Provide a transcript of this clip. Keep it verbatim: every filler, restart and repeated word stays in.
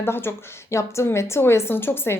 Daha çok yaptığım ve tığ oyasını çok sevdiğim.